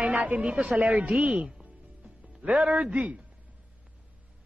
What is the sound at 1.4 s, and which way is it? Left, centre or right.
Music, right.